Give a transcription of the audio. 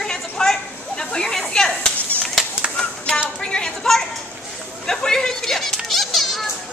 Your hands apart. Now put your hands together. Now bring your hands apart. Now put your hands together.